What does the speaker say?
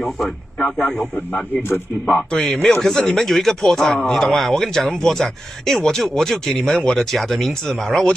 有本家家有本难念的经吧。对，没有，可是你们有一个破绽，你懂吗？我跟你讲什么破绽？因为我就给你们我的假的名字嘛，然后我。